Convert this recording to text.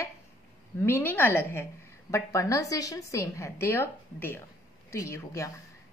Meaning अलग है but pronunciation same है, there there. तो ये हो गया।